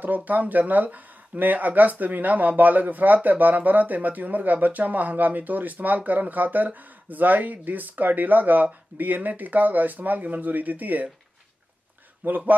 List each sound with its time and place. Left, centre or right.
0.0 s speech: right
12.3 s speech: right